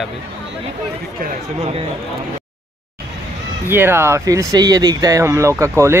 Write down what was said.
अभी। ये रहा, फिर से ये दिखता है हम लोग का कॉलेज।